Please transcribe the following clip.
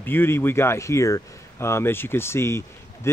Beauty we got here, as you can see,